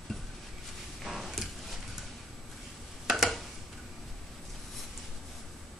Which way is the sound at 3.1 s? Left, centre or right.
Centre.